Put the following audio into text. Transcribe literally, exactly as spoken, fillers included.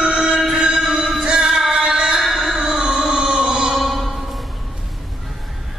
كنتم تعلمون.